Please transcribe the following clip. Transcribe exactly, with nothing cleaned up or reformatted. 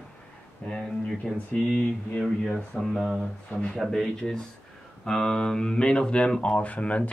And you can see here you have some uh, some cabbages. Um, many of them are fermented.